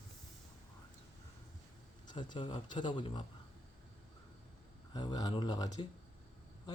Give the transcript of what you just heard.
자, 저 앞 쳐다보지 마봐. 아, 왜 안 올라가지?